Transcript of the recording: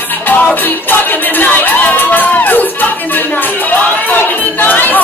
Are we fucking tonight? Who's fucking tonight? I'm fucking tonight.